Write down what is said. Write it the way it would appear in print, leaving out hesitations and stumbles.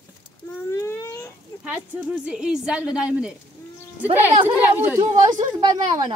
هر روز این زن به نای منه. برای تو وایسوس بر من.